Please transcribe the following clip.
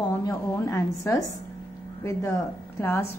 Form your own answers with the class.